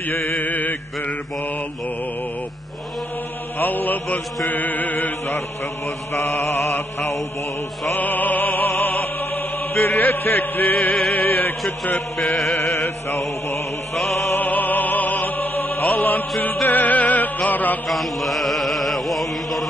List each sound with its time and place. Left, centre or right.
0.4 s mantra: left
3.5 s mantra: left
6.4 s mantra: left
7.9 s music: left
8.8 s chant: left
11.2 s a sound: left
13.9 s music: centre
14.3 s music: left
17.8 s chant: centre